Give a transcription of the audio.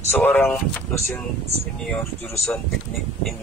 Seorang dosen senior jurusan Teknik.